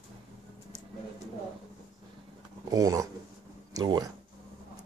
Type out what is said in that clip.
1, 2.